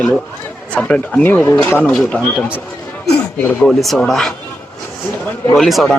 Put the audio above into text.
Separate అన్నీ ఒక్కొక్క తాను ఒక్కొక్క ఐటమ్స్. ఇక్కడ గోలీ సోడా. గోలీ సోడా.